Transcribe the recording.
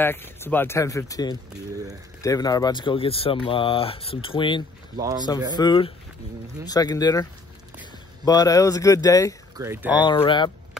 It's about 10:15. Yeah. Dave and I are about to go get some tween, some Long day. Food, second dinner. But it was a good day. Great day. All in a wrap.